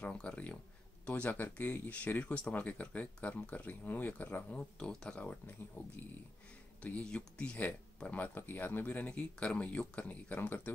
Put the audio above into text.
रहा हूँ, कर रही हूँ, तो जाकर के ये शरीर को इस्तेमाल करके कर्म कर रही हूँ या कर रहा हूँ तो थकावट नहीं होगी। तो ये युक्ति है परमात्मा की याद में भी रहने की, कर्म योग करने की, कर्म करते हुए।